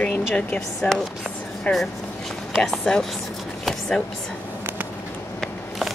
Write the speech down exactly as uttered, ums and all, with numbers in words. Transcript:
Hydrangea gift soaps, or guest soaps, not gift soaps.